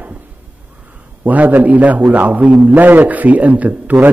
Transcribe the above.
وهذا الإله العظيم لا يكفي أن.